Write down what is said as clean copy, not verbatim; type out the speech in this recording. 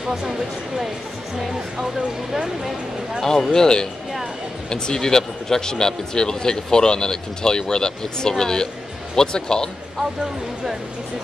Was in which place. His name is Aldo Hoeben. Maybe you have. Oh, really? Yeah. And so you do that for projection mapping, so you're able to take a photo and then it can tell you where that pixel really is. What's it called? Aldo Hoeben is his